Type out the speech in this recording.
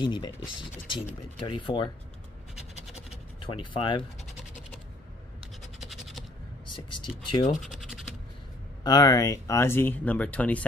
Teeny bit. It's just a teeny bit. 34, 25, 62. All right, Ozzy, number 27.